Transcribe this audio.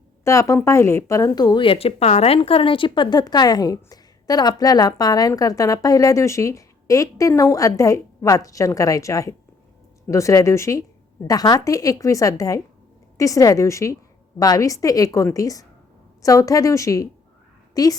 तर आपण पाहिले, परंतु याचे पारायण करण्याची पद्धत काय आहे? तर आपल्याला पारायण करताना पहिल्या दिवशी 1 ते 9 अध्याय वाचन करायचे आहे, दुसऱ्या दिवशी 10 ते 21 अध्याय, तिसऱ्या दिवशी 22 ते 29, चौथ्या दिवशी 30.